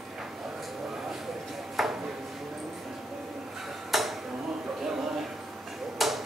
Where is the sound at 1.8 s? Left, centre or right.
Centre.